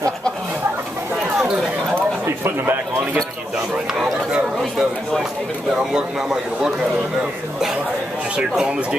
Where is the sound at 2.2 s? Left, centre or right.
Right.